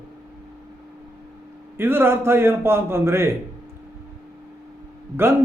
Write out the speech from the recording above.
ಇದರ ಅರ್ಥ ಏನಪ್ಪಾ ಅಂತಂದರೆ, ಗಂಧ.